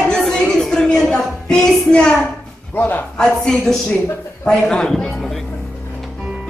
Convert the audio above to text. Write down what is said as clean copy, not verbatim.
На своих инструментах песня года от всей души. Поехали.